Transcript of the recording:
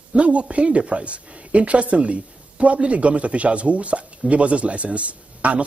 Now we're paying the price. Interestingly, probably the government officials who give us this license are not